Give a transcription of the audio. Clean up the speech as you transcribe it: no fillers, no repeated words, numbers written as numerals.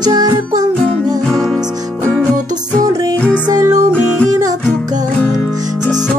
Cuando me hablas, cuando tu sonrisa ilumina tu cara. Se